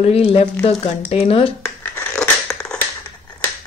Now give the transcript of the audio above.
Already left the container.